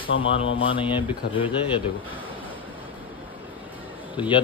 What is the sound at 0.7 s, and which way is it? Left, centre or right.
Speech, centre.